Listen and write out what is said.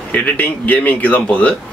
Editing, கேமிங்க்கு தான் போகுது.